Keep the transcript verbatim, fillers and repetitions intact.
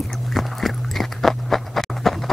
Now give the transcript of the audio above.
(no speech)